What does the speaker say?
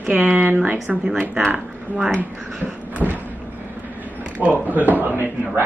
Chicken, like something like that. Why? Well, because I'm making a wrap.